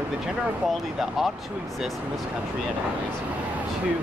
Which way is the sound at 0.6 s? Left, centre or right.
Centre.